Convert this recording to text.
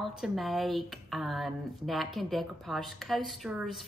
To make napkin decoupage coasters.